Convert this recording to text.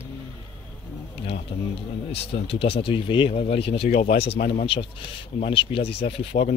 Ja, dann tut das natürlich weh, weil ich natürlich auch weiß, dass meine Mannschaft und meine Spieler sich sehr viel vorgenommen